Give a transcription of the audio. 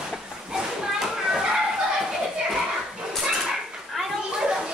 It's my house. I don't want.